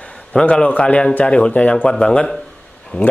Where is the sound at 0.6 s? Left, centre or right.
Left.